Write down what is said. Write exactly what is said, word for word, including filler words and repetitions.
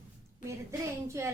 మీరిద్దరు ఏం చేయాలి?